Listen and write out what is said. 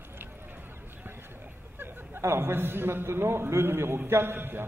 Alors voici maintenant le numéro 4 qui